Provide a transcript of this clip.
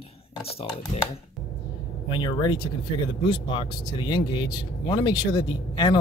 Install it there. When you're ready to configure the BoostBox to the Engage, you want to make sure that the